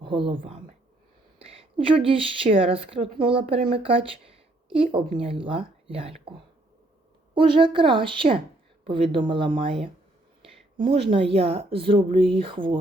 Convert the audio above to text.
Головами. Джуді ще раз крутнула перемикач і обняла ляльку. "Уже краще", повідомила Майя. "Можна я зроблю їй хвост?"